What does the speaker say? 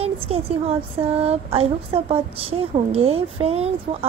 Friends, कैसे हो आप सब? I hope सब अच्छे होंगे। फ्रेंड्स, वो।